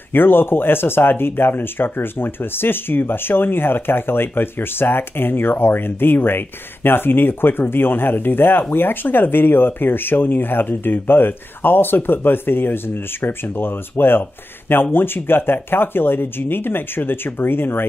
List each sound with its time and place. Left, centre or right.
0.1 s speech: left